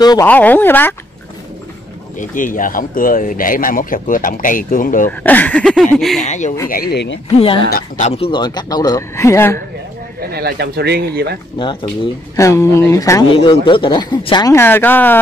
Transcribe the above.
Cưa bỏ uổng vậy bác. Vậy chứ giờ không cưa để mai mốt sao cưa tọng cây cưa không được. Ngã vô cái gãy liền á. Dạ. Tọng xuống rồi cắt đâu được. Dạ. Cái này là trồng sầu riêng hay gì bác? Đó, sầu riêng. Sẵn riêng ương trước rồi đó. Sẵn có.